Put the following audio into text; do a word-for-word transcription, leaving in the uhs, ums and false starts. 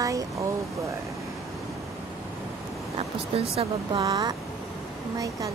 Flyover. Tapos dun sa baba, may